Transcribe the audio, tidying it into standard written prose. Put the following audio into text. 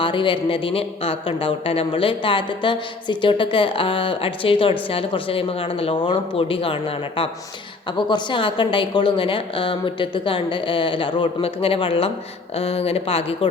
വരുന്നതിന് ആക്കണ്ടാവും കേട്ടോ. നമ്മൾ താഴത്തെ സിറ്റൗട്ടൊക്കെ അടിച്ചെഴുതി തുടച്ചാലും കുറച്ച് കഴിയുമ്പോൾ കാണാൻ നല്ലോണം പൊടി കാണുന്നതാണ് കേട്ടോ. അപ്പോൾ കുറച്ച് ആക്കണ്ടായിക്കോളും. ഇങ്ങനെ മുറ്റത്ത് കണ്ട് അല്ല റോട്ടുമ്മക്ക് ഇങ്ങനെ വെള്ളം ഇങ്ങനെ പാകി.